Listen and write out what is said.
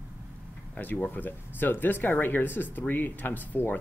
as you work with it. So this guy right here, this is 3 times 4.